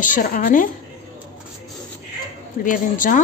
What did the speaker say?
الشرقانة الباذنجان.